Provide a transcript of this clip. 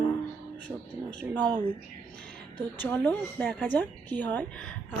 সপ্তমী, অষ্টমী, নবমী। তো চলো দেখা যাক কি হয়।